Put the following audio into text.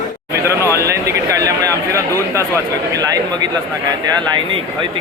मित्रांनो, online ticket काढल्यामुळे आमचे ना 2 तास वाचले. तुम्ही लाईन बघितलाच ना काय, त्या लाईनीक हय.